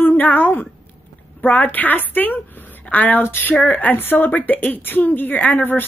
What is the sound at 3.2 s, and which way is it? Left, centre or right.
Speech, left.